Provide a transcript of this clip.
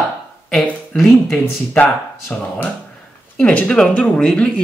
è l'intensità sonora, invece dobbiamo introdurre